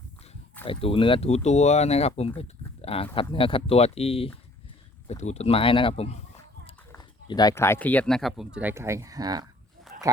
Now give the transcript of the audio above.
ไปถูเนื้อถูตัวนะครับ ผมไป ขัดเนื้อขัดตัวที่ ไปถูต้นไม้นะครับ ผม จะได้คลายเครียดนะครับ ผมจะได้คลาย